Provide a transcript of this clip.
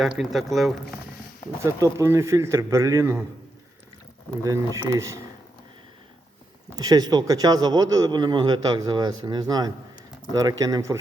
Як він так лив. Це топливний фільтр Берлінгу. 1,6. Ще й з толкача заводили, бо не могли так завести, не знаю. Зараз кинемо.